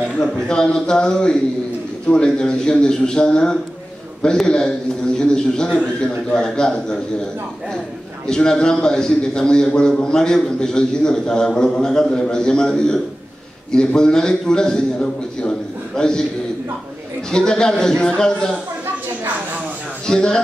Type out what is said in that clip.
No, pues estaba anotado y estuvo la intervención de Susana. Parece que la intervención de Susana cuestiona toda la carta, o sea, es una trampa decir que está muy de acuerdo con Mario, que empezó diciendo que estaba de acuerdo con la carta, le parecía maravilloso. Y después de una lectura señaló cuestiones. Me parece que si esta carta es una carta... Si esta carta